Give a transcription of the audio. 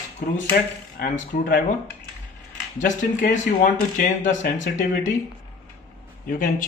Screw set and screwdriver. Just in case you want to change the sensitivity, you can